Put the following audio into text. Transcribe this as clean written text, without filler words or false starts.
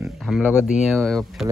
हम लोग को दिए।